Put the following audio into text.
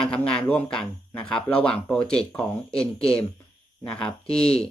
ทำงานร่วมกันนะครับ ระหว่างโปรเจกต์ของ Endgame นะครับที่